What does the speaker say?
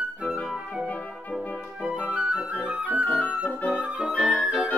(no speech)